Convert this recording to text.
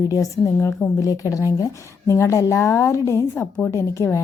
Videos നിങ്ങൾക്ക് മുമ്പിലേക്ക് ഇടണമെങ്കിൽ നിങ്ങളുടെ എല്ലാവരുടെയും സപ്പോർട്ട് എനിക്ക് വേണം.